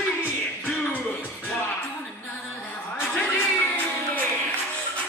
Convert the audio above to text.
3, 2, 1, change!